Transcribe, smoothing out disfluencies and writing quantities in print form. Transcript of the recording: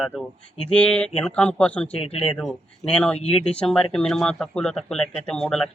కాదు, ఇదే ఇన్కమ్ కోసం చేయట్లేదు. నేను ఈ డిసెంబర్కి మినిమం తక్కువలో తక్కువ లెక్క అయితే 3 లక్షలు.